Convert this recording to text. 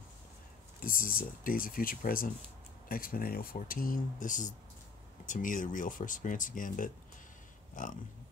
This is Days of Future Present, X-Men Annual 14. This is, to me, the real first appearance of Gambit.